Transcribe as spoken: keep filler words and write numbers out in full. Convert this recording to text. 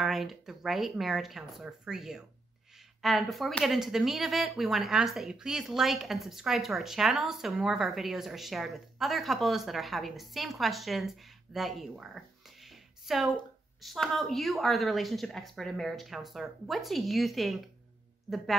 Find the right marriage counselor for you. And before we get into the meat of it, we want to ask that you please like and subscribe to our channel so more of our videos are shared with other couples that are having the same questions that you are. So, Shlomo, you are the relationship expert and marriage counselor. What do you think the best